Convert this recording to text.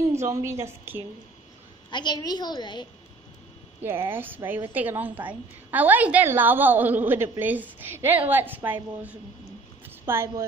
Zombie just killed. I can reheal, right? Yes, but it will take a long time. Why is there lava all over the place? That's what Spy Boy.